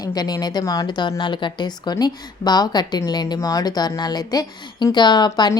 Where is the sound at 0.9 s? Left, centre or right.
Left.